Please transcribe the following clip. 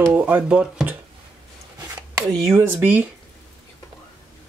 So I bought a USB.